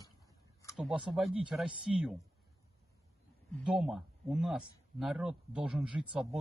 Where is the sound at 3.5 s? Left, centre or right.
Centre.